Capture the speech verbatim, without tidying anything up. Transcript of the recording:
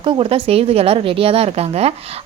கொடுத்தா செய்கிறதுக்கு எல்லோரும் ரெடியாக தான் இருக்காங்க.